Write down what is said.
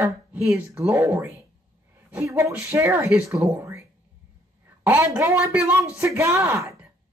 His glory. He won't share his glory. All glory belongs to God.